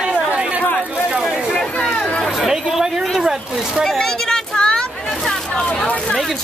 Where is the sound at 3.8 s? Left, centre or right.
Centre.